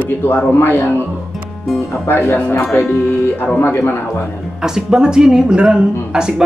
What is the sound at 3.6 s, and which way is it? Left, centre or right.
Speech, left.